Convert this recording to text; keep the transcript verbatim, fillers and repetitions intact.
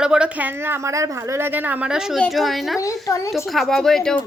বড় বড় খেলনা আমার আর ভালো লাগে না, আমার আর সহ্য হয় না, তো খাওয়াবো এটা।